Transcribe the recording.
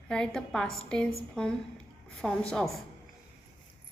Write the past tense forms of.